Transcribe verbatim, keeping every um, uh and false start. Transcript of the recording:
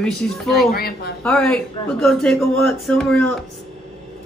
Maybe she's full. Grandpa. All right, we'll go take a walk somewhere else.